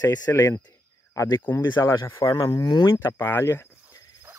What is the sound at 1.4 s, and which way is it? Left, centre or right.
Speech, left.